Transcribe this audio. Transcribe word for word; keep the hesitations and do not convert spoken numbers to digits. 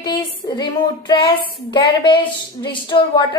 Remove trash, garbage, restore water.